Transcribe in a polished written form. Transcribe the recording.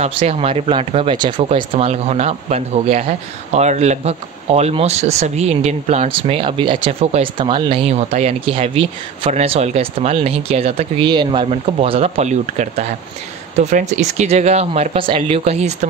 से हमारे प्लांट में अब HFO का इस्तेमाल होना बंद हो गया है और लगभग ऑलमोस्ट सभी इंडियन प्लांट्स में अभी HFO का इस्तेमाल नहीं होता, यानी कि heavy furnace oil का इस्तेमाल नहीं किया जाता, क्योंकि ये एनवायरनमेंट को बहुत ज़्यादा पॉल्यूट करता है। तो फ्रेंड्स, इसकी जगह हमारे पास LDO का ही इस्तेमाल।